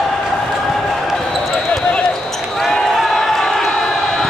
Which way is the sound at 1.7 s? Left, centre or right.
Centre.